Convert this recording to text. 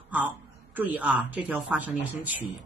好，注意啊，这条发声练声曲。